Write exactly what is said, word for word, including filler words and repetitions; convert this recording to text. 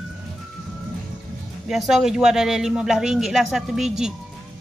Biasa orang jual dalam lima belas ringgit lah satu biji.